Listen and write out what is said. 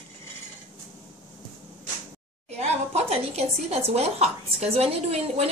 Here I have a pot and you can see that's well hot, because when you're